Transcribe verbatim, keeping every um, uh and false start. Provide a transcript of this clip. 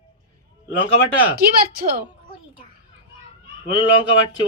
লঙ্কা বাটা। কি বাটছো? বলো লঙ্কা বাটছি।